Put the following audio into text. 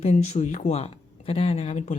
เป็น水果ก็ได้นะคะ เป็นผล